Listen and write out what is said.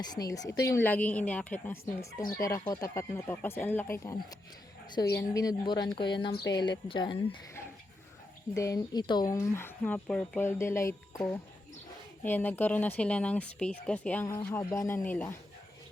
Snails. Ito yung laging iniakit ng snails, itong terracotta pot na to kasi ang laki niyan. So yan, binudburan ko yan ng pellet dyan. Then itong mga purple delight ko. Ayan, nagkaroon na sila ng space kasi ang haba na nila.